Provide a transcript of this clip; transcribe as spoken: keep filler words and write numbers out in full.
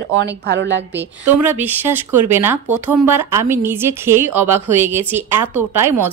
অনেক ভালো লাগবে। তোমরা বিশ্বাস করবে না, প্রথমবার আমি নিজে খেয়েই অবাক হয়ে গেছি, এতটাই মজা।